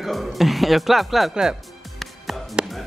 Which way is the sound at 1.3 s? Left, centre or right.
Centre.